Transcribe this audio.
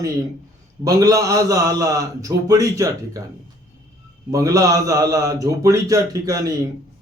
बंगला आज आला झोपडीच्या ठिकाणी, बंगला आज आला झोपडीच्या ठिकाणी.